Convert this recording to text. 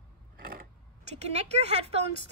To connect your headphones